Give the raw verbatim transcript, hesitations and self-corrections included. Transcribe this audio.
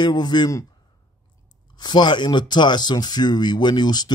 Of him fighting a Tyson Fury when he was still